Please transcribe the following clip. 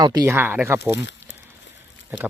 ตี 5 นะครับผม นะครับ